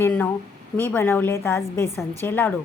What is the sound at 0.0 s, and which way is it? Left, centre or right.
A woman's voice, centre.